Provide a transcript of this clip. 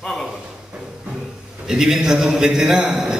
È diventato un veterano.